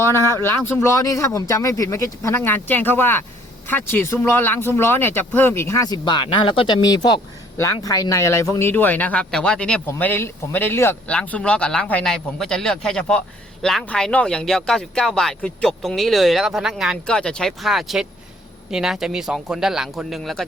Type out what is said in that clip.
นะครับล้างซุ้มล้อนี่ถ้าผมจำไม่ผิดเมื่อกี้พนักงานแจ้งเขาว่าถ้าฉีดซุ้มล้อล้างซุ้มล้อเนี่ยจะเพิ่มอีก 50 บาทนะแล้วก็จะมีพวกล้างภายในอะไรพวกนี้ด้วยนะครับแต่ว่าทีนี้ผมไม่ได้เลือกล้างซุ้มล้อกับล้างภายใน ผมก็จะเลือกแค่เฉพาะล้างภายนอกอย่างเดียว 99 บาท คือจบตรงนี้เลย แล้วก็พนักงานก็จะใช้ผ้าเช็ด นี่นะจะมี 2 คนด้านหลังคนหนึ่งแล้วก็